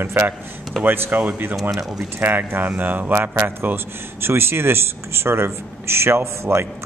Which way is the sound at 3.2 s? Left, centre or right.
Right.